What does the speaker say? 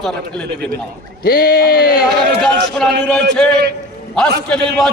ফেলে দেবেন না। আগামীকাল শুনানি রয়েছে। আজকে নির্বাচন।